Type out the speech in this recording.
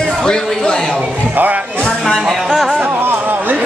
Really loud. All right. Turn mine down.